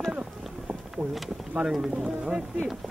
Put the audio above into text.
Parang.